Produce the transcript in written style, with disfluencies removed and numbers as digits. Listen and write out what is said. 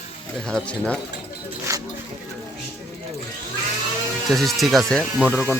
দেখা যাচ্ছে না। চেসিস ঠিক আছে, মোটর।